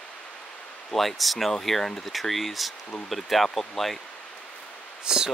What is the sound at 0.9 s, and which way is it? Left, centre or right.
Speech, centre.